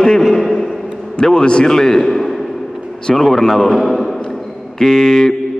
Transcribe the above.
Debo decirle, señor gobernador, que